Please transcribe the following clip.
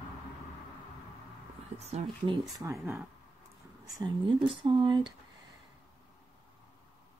So it meets like that. Same the other side.